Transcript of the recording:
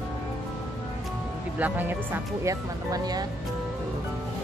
Di belakangnya itu sapu ya teman-teman ya.